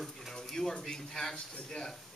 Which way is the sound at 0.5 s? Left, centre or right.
Centre.